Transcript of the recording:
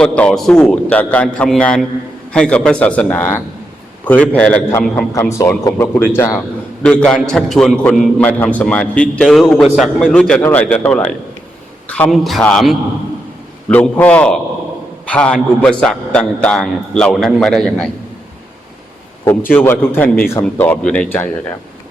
ก็ต่อสู้จากการทำงานให้กับพระศาสนา เผยแผ่หลักธรรมคำสอนของพระพุทธเจ้า โดยการชักชวนคนมาทำสมาธิเจออุปสรรคไม่รู้จะเท่าไหร่จะเท่าไหร่ คำถาม หลวงพ่อ ผ่านอุปสรรคต่างๆ เหล่านั้นมาได้ยังไง ผมเชื่อว่าทุกท่านมีคำตอบอยู่ในใจอยู่แล้ว